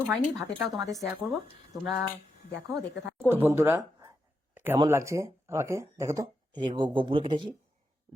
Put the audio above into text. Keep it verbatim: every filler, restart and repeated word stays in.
হয়নি, ভাতেরটাও তোমাদের শেয়ার করবো, তোমরা দেখো, দেখতে থাকো। তো বন্ধুরা, কেমন লাগছে আমাকে দেখো তো, এই যে গোপগুলো কেটেছি।